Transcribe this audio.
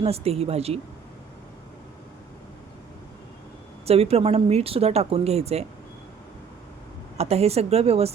असते ही भाजी. चवीप्रमाणे मीठसुद्धा टाकून घ्यायचं आहे. आता हे सगळं व्यवस्थित.